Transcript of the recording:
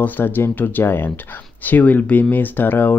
A gentle giant. She will be missed around.